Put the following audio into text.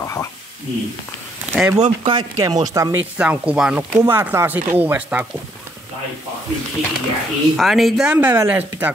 Niin. Ei voi kaikkea muistaa, missä on kuvannut. Kuvataan sit uudestaan, kun. Ai niin, tämän päivän lehdessä pitää.